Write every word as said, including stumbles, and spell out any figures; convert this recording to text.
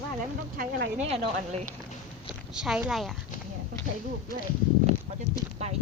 ว่าแล้วมันต้องใช้อะไรแน่นอนเลย ใช้อะไรอ่ะ เนี่ยต้องใช้รูปด้วยเขาจะติดใบ